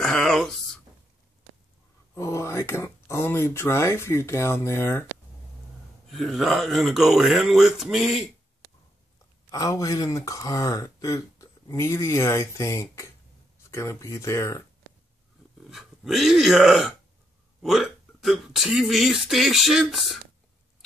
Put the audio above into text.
House. Oh, I can only drive you down there. You're not going to go in with me? I'll wait in the car. The media, I think, is going to be there. Media? What? The TV stations?